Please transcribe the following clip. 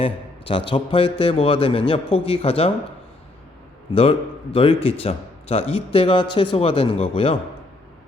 자, 접할 때 뭐가 되면요. 폭이 가장 넓겠죠. 자, 이때가 최소가 되는 거고요.